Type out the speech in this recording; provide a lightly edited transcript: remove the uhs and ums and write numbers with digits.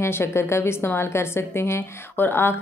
हैं, शक्कर का भी इस्तेमाल कर सकते हैं। और आखिरी।